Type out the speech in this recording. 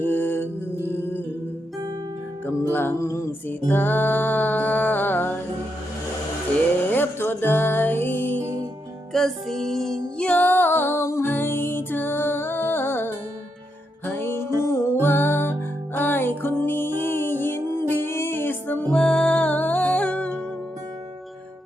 กำลังสิตาย เจ็บเท่าใด ก็สิยอมให้เธอ ให้ฮู้ว่าอ้ายคนนี้ยินดีเสมอ